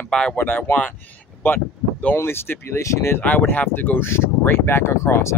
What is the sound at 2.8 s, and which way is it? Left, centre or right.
Speech, left.